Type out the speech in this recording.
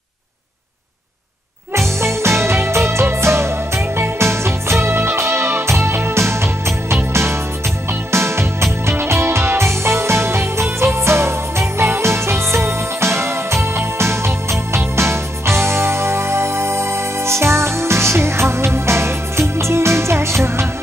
妹妹妹妹你真水，妹妹你真水。妹妹妹妹你真水，妹妹你真水。小时候听见人家说。